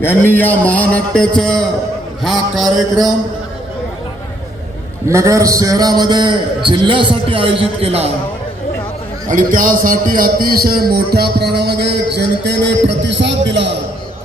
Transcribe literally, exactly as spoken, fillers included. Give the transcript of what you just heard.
यांनी या महानाट्याचा हा कार्यक्रम नगर शहरामध्ये जिल्ह्यासाठी आयोजित केला आणि त्यासाठी अतिशय मोठ्या प्रमाणामध्ये जनतेने प्रतिसाद दिला.